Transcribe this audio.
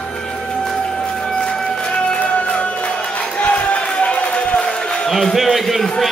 Our very good friend.